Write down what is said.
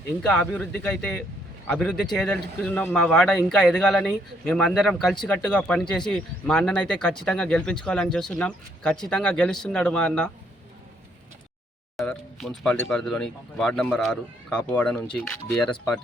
ఇంకా అభివృద్ధికి అయితే అభివృద్ధి చేయదలుచుకున్నాం. మా వాడ ఇంకా ఎదగాలని మేమందరం కలిసికట్టుగా పనిచేసి మా అన్ననైతే ఖచ్చితంగా గెలిపించుకోవాలని చేస్తున్నాం. ఖచ్చితంగా గెలుస్తున్నాడు మా అన్న. నగర్ మున్సిపాలిటీ పరిధిలోని వార్డు నెంబర్ 6 కాపువాడ నుంచి బీఆర్ఎస్ పార్టీ.